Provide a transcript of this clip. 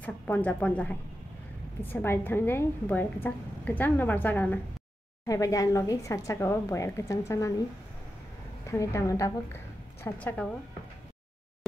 Sak ponja ponja hai. Kisa baire thangnai boyar kwchang kwchang nobar chagrana. Phaibaidi ani logi sat saka o boyar kwchang chanani. Thangwi tongo tabuk sat saka o.